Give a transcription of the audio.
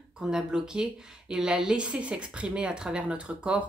qu'on a bloquée et la laisser s'exprimer à travers notre corps.